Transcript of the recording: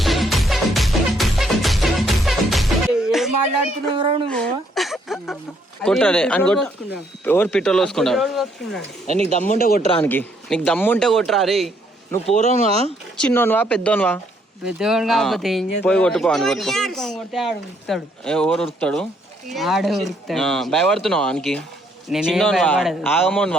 ఏం మాట్లాడుతున్నావు నువ్వు? కొట్టరే అని కొట్టు. ఎవరు పెట్రోల్ పోసుకున్నాడు? పెట్రోల్ పోసుకున్నాడు. నీకు దమ్ముంటే కొట్టురా ఆయనకి, నీకు దమ్ముంటే కొట్టురా. అరే నువ్వు పూర్వంవా, చిన్నోన్వా, పెద్దోన్వా? పెద్దవాడు కాకపోతే ఏం చేస్తాడు? పోయి కొట్టుపో అని కొట్టుకో. కొడితే ఆడు ఉరుకుతాడు. ఎవరు ఉరుకుతాడు? ఆడే ఉరుకుతాడు. భయపడుతున్నావా ఆయనకి? నేనేం చిన్నోన్వా? భయపడదు. ఆగమోన్వా?